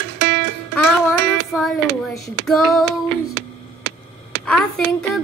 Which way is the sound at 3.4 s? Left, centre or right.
Right.